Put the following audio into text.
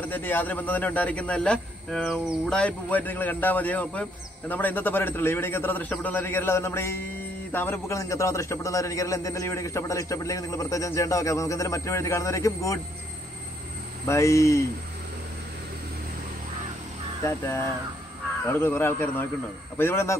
യാതൊരു ബന്ധം തന്നെ ഉണ്ടായിരിക്കുന്നതല്ല. ഊടായ്പ പൂവായിട്ട് നിങ്ങൾ കണ്ടാൽ മതിയാവും. അപ്പം നമ്മുടെ ഇന്നത്തെ പരിപാടി ഈ വീഡിയോ എത്ര ഇഷ്ടപ്പെടുന്ന എനിക്കറിയില്ല. അത് നമ്മുടെ ഈ താമരപ്പൂക്കൾ നിങ്ങൾക്ക് എത്രമാത്രം ഇഷ്ടപ്പെടുന്ന എനിക്കറിയില്ല. എന്തെങ്കിലും ഈ വീഡിയോ ഇഷ്ടപ്പെട്ടാൽ ഇഷ്ടപ്പെട്ടില്ലെങ്കിൽ നിങ്ങൾ പ്രത്യേകിച്ച് ചെയ്യേണ്ട. ഓക്കെ, അപ്പോൾ നമുക്ക് എന്തായാലും മറ്റു വീഡിയോ കാണുന്നവരേക്കും ഗുഡ് ബൈ, ടാറ്റാ. അവിടെ കുറേ ആൾക്കാർ നോക്കുന്നുണ്ടാവും. അപ്പോൾ ഇവിടെ എന്താ?